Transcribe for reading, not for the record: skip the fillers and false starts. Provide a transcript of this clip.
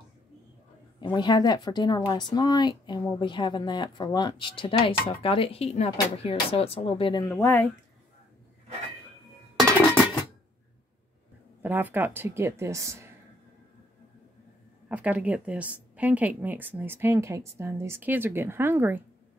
And we had that for dinner last night, and we'll be having that for lunch today. So I've got it heating up over here, so it's a little bit in the way. But I've got to get this pancake mix and these pancakes done. These kids are getting hungry.